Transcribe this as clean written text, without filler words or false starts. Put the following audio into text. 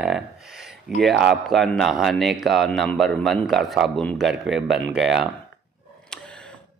है। ये आपका नहाने का नंबर 1 का साबुन घर पे बन गया।